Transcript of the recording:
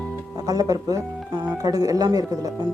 கடலப்பருப்பு, கடுகு எல்லாமே இருக்குது இதில்.